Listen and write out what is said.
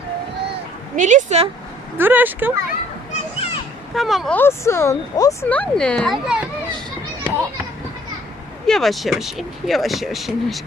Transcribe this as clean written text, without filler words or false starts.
Melisa, dur aşkım. Tamam, olsun. Olsun anne. Yavaş yavaş in. Yavaş yavaş in aşkım.